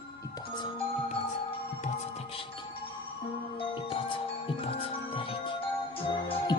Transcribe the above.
I po co, i po co, i po co te krzyki? I po co, i po co te ryki? I